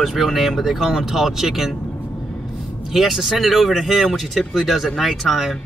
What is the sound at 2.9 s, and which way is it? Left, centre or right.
Speech, centre.